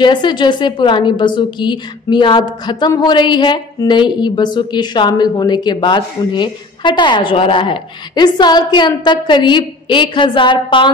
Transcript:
जैसे जैसे पुरानी बसों की मियाद खत्म हो रही है, नई ई बसों के शामिल होने के बाद उन्हें हटाया जा रहा है। इस साल के अंत तक करीब 1500।